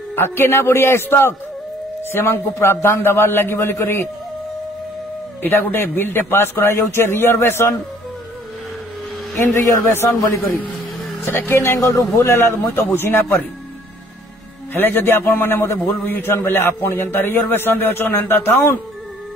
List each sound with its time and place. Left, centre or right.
0.1 s a man's voice: left
5.4 s a man's voice: left
9.4 s a man's voice: left
14.7 s a man's voice: left